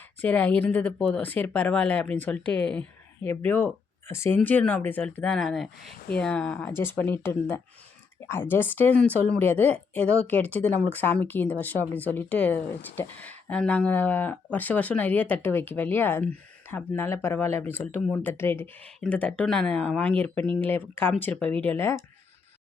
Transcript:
சரி இருந்தது போதும், சரி பரவாயில்ல அப்படின்னு சொல்லிட்டு எப்படியோ செஞ்சிடணும் அப்படின்னு சொல்லிட்டு தான் நான் அட்ஜஸ்ட் பண்ணிகிட்டு இருந்தேன். அட்ஜஸ்ட்டுன்னு சொல்ல முடியாது, ஏதோ கிடச்சிது நம்மளுக்கு சாமிக்கு இந்த வருஷம் அப்படின்னு சொல்லிட்டு வச்சுட்டேன். நாங்கள் வருஷம் வருஷம் நிறைய தட்டு வைக்குவேன் இல்லையா, அப்படினால பரவாயில்ல அப்படின்னு சொல்லிட்டு 3 தட்டு ரெடி. இந்த தட்டும் நான் வாங்கியிருப்பேன், நீங்களே காமிச்சிருப்பேன் வீடியோவில்.